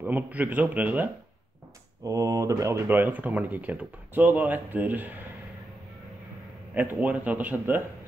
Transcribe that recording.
Jeg måtte på sjukehuset og operere det. Og det ble aldri bra igjen, for tommelen gikk ikke helt opp. Så da etter et år etter at det skjedde,